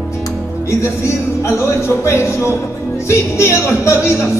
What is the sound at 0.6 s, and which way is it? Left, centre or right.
Speech, left.